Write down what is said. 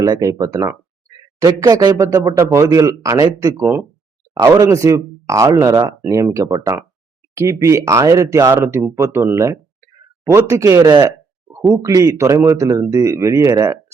கைப்பற்றினான். தெற்க கைப்பற்றப்பட்ட பகுதிகள் அனைத்துக்கும் அவுரங்கசீப் ஆளுநரா நியமிக்கப்பட்டான். கிபி 1631 போர்த்துகேயரை ஹூக்ளி துறைமுகத்திலிருந்து வெளியேற